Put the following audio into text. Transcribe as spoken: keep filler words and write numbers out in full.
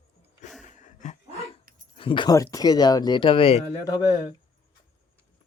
ঘর থেকে যাও, লেট হবে। লেট হবে।